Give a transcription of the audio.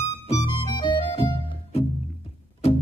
(no speech)